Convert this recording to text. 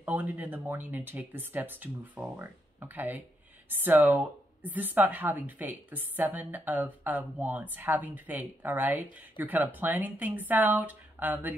Own it in the morning and take the steps to move forward, okay? So is this about having faith? The Seven of Wands, having faith, all right? You're kind of planning things out. But